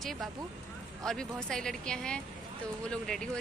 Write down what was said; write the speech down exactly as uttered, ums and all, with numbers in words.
बाबू और भी बहुत सारी लड़कियां हैं, तो वो लोग रेडी हो।